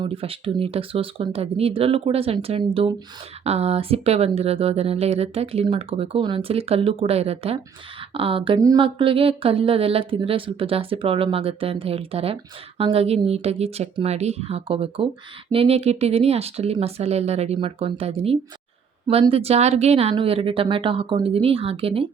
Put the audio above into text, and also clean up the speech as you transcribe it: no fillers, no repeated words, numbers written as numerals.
ನೋಡಿ, ಫಸ್ಟು ನೀಟಾಗಿ ಸೋಸ್ಕೊತಾ ಇದ್ದೀನಿ. ಇದರಲ್ಲೂ ಕೂಡ ಸಣ್ಣ ಸಣ್ಣದು ಸಿಪ್ಪೆ ಬಂದಿರೋದು ಅದನ್ನೆಲ್ಲ ಇರುತ್ತೆ, ಕ್ಲೀನ್ ಮಾಡ್ಕೋಬೇಕು. ಒಂದೊಂದ್ಸಲಿ ಕಲ್ಲು ಕೂಡ ಇರುತ್ತೆ. ಗಂಡು ಮಕ್ಕಳಿಗೆ ಕಲ್ಲು ಅದೆಲ್ಲ ತಿಂದರೆ ಸ್ವಲ್ಪ ಜಾಸ್ತಿ ಪ್ರಾಬ್ಲಮ್ ಆಗುತ್ತೆ ಅಂತ ಹೇಳ್ತಾರೆ. ಹಾಗಾಗಿ ನೀಟಾಗಿ ಚೆಕ್ ಮಾಡಿ ಹಾಕೋಬೇಕು. ನೆನೆಯೋಕೆ ಇಟ್ಟಿದ್ದೀನಿ. ಅಷ್ಟರಲ್ಲಿ ಮಸಾಲೆ ಎಲ್ಲ ರೆಡಿ ಮಾಡ್ಕೊತಾ ಇದ್ದೀನಿ. ಒಂದು ಜಾರ್ಗೆ ನಾನು 2 ಟೊಮೆಟೊ ಹಾಕ್ಕೊಂಡಿದ್ದೀನಿ. ಹಾಗೆಯೇ.